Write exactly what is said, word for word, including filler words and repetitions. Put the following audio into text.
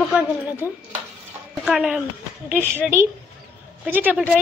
அது நல்லது. அதுக்கான dish ready, vegetable.